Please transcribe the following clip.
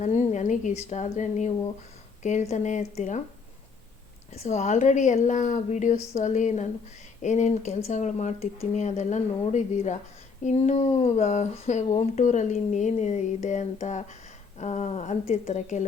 ನನಗಿಷ್ಟ ಆದರೆ ನೀವು ಕೇಳ್ತಾನೆ ಇರ್ತೀರ. ಸೊ ಆಲ್ರೆಡಿ ಎಲ್ಲ ವೀಡಿಯೋಸಲ್ಲಿ ನಾನು ಏನೇನು ಕೆಲಸಗಳು ಮಾಡ್ತಿರ್ತೀನಿ ಅದೆಲ್ಲ ನೋಡಿದ್ದೀರ. ಇನ್ನೂ ಹೋಮ್ ಟೂರಲ್ಲಿ ಇನ್ನೇನು ಇದೆ ಅಂತ ಅಂತಿರ್ತಾರೆ ಕೆಲವು.